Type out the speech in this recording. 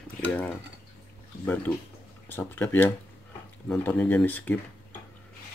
Ya, bantu subscribe ya, nontonnya jangan di skip.